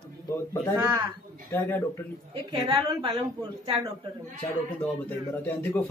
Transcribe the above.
તો બતાવી? હા. કયા કયા ડોક્ટરની? એ ખેરાલુ ને પાલનપુર, ચાર ડોક્ટર. ચાર ડોક્ટર દવા બતાવી, બરાબર. ત્યાંથી કોઈ